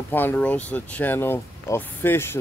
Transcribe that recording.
Ponderosa channel officially.